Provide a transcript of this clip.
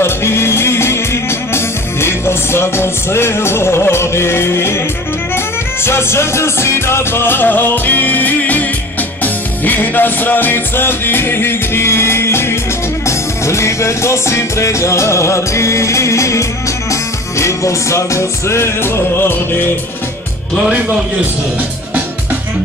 I kosa seloni, čačak si na balni i na zravica digni, libeto si pregarni i kosa seloni. Glory Orchestra.